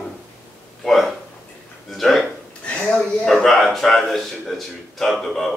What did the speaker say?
What? The drink? Hell yeah. But bro, I tried that shit that you talked about.